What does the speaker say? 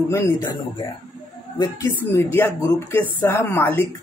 में निधन हो गया। वे किस मीडिया ग्रुप के सह मालिक?